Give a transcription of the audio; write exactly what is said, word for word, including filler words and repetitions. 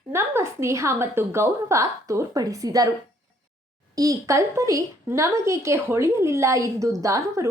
ನಮ್ಮ ಸ್ನೇಹ ಮತ್ತು ಗೌರವ ತೋರ್ಪಡಿಸಿದರು. ಈ ಕಲ್ಪನೆ ನಮಗೇಕೆ ಹೊಳೆಯಲಿಲ್ಲ ಎಂದು ದಾನವರು.